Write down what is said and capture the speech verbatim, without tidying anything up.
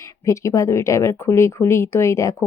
ভেটকি পাতুরিটা এবার খুলি খুলি। তো এই দেখো।